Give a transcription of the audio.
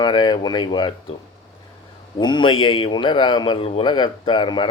உனை வாழ்த்தும். உண்மையை உணராமல் உலகத்தார்.